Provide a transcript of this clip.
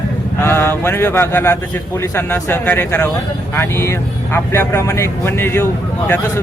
One विभागाला तसेच पोलिसांना सहकार्य करावं आणि आपल्याप्रमाणे एक वन्यजीव त्याचं सुद्धा.